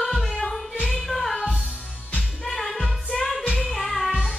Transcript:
Veo juntico de la noche al día.